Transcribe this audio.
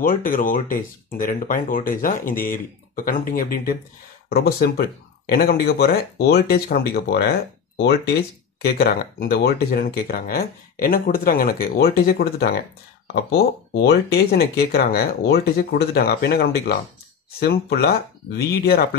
வோல்ட்டுங்கிற voltage, இந்த ரெண்டு point voltage தான் இந்த ஏவி. இப்போ கண்டுபிடிங்க எப்படின்ட்டு ரொம்ப சிம்பிள். என்ன கண்டுபிடிக்க போகிறேன்? வோல்டேஜ் கண்டுபிடிக்க போகிறேன். வோல்டேஜ் கேட்குறாங்க, இந்த வோல்டேஜ் என்னன்னு கேட்குறாங்க. என்ன கொடுத்துட்டாங்க? எனக்கு வோல்டேஜே கொடுத்துட்டாங்க. அப்போது வோல்டேஜ் என்ன கேட்குறாங்க, வோல்டேஜே கொடுத்துட்டாங்க. அப்போ என்ன கண்டுபிடிக்கலாம்? சிம்பிளாக விடிஆர் அப்ளை.